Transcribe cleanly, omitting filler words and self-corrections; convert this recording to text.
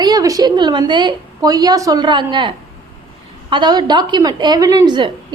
நிறைய விஷயங்கள் வந்து பொய்யா சொல்கிறாங்க. அதாவது டாக்குமெண்ட் எவிடன்ஸு.